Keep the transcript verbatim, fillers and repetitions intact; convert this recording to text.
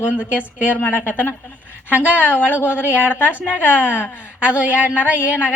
ಒಂದು case peer ಮಾಡಾಕತ್ತನ. ಹಂಗೆ ಒಳಗೆ ಹೋದ್ರೆ ಎರಡು ತಾಸ್ನ್ಯಾಗ ಅದು ಎರಡು ನರ ಏನಾಗ.